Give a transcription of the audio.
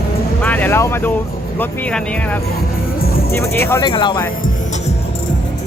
มาเดี๋ยวเรามาดูรถพี่คันนี้นะครับ ที่เมื่อกี้เขาเล่นกับเราไป